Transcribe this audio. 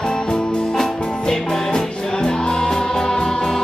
Sempre brixarà.